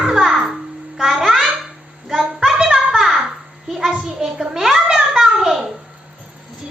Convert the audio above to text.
व्हा, कारण गणपती बाप्पा ही अशी एकमेव देवता आहे.